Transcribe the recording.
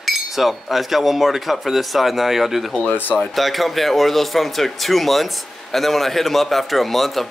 So I just got one more to cut for this side, now I got to do the whole other side. That company I ordered those from took 2 months, and then when I hit them up after a month of